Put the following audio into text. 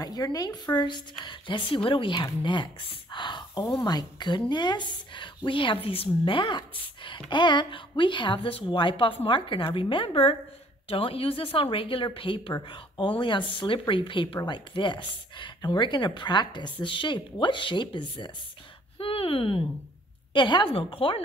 Write your name first. Let's see, what do we have next? Oh my goodness, we have these mats and we have this wipe off marker. Now remember, don't use this on regular paper, only on slippery paper like this. And we're gonna practice this shape. What shape is this? It has no corner.